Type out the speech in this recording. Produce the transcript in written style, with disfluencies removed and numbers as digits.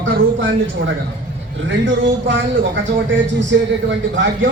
ఒక రూపాన్ని చూడగలం, రెండు రూపాన్ని ఒక చోటే చూసేటటువంటి భాగ్యం.